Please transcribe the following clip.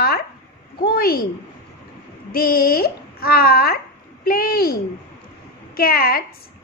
Are going. They are playing. Cats.